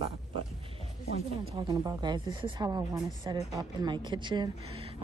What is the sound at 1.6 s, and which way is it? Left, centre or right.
A woman's voice, centre.